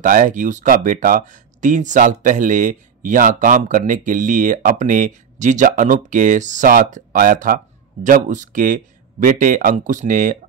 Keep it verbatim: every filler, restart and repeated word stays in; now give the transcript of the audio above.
बताया कि उसका बेटा तीन साल पहले यहाँ काम करने के लिए अपने जीजा अनूप के साथ आया था। जब उसके बेटे अंकुश ने।